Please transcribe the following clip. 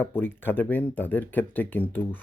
পরীক্ষা দেবেন তাদের ক্ষেত্রে কিন্তু।